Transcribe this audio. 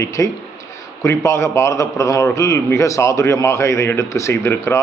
குறிப்பாக பாரத பிரதமர் அவர்கள் மிக சாதுரியமாக இதை எடுத்து செய்திருக்கிறார்.